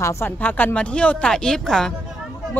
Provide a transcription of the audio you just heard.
ฝันพากันมาเที่ยวตาอิฟค่ะ